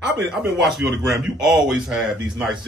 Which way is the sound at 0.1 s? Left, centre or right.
Centre.